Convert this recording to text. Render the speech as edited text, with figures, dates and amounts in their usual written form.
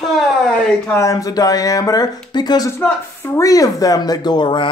Pi times the diameter, because it's not three of them that go around.